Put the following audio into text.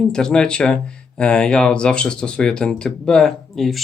Internecie. Ja od zawsze stosuję ten typ B i